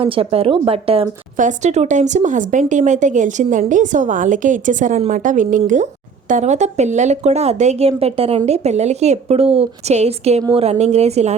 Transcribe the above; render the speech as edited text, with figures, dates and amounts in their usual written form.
అని చెప్పారు. But first 2 times మా హస్బెండ్ టీం అయితే గెలిచిందండి. సో వాళ్ళకే ఇచ్చేసారనమాట విన్నింగ్. తర్వాత పిల్లలకి కూడా అదే గేమ్ పెట్టారండి. పిల్లలకి ఎప్పుడు chairs game, running race ఇలా.